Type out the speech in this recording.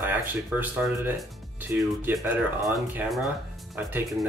I actually first started it to get better on camera. I've taken